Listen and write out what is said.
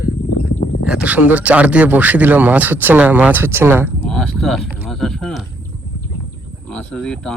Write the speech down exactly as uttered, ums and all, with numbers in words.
এত সুন্দর চার দিয়ে বসিয়ে দিল, মাছ হচ্ছে না, মাছ হচ্ছে না। মাছ তো আসবে, মাছ আসবে না, মাছ ওদিকে টান।